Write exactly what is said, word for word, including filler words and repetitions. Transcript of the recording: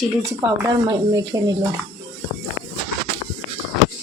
Chilli powder মেখে নিল।